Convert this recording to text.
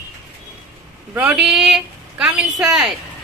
Brody, come inside.